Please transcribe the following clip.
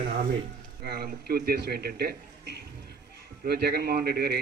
హామీ. ముఖ్య ఉద్దేశం ఏంటంటే, ఈరోజు జగన్మోహన్ రెడ్డి గారు.